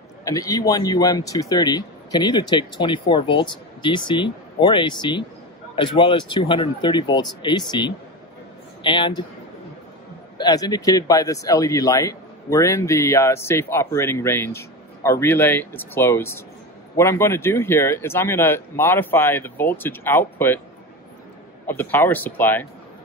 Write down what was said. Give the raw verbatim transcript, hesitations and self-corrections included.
And the E one U M two thirty can either take twenty-four volts D C or A C, as well as two hundred thirty volts A C. And as indicated by this L E D light, we're in the uh, safe operating range. Our relay is closed. What I'm gonna do here is I'm gonna modify the voltage output of the power supply.